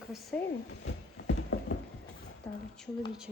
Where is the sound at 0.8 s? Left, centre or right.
Left.